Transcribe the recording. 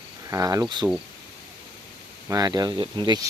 หาลูกสูบ มาเดี๋ยวผมจะ